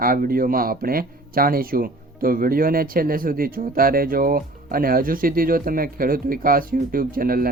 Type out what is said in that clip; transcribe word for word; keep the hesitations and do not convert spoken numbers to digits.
આ વિડીયોમાં આપણે જાણીશું. તો વિડીયોને છેલ્લે સુધી જોતા રહેજો અને હજુ સુધી જો તમે ખેડૂત વિકાસ યુટ્યુબ ચેનલને